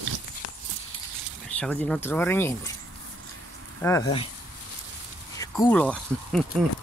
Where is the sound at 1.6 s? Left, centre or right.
Centre.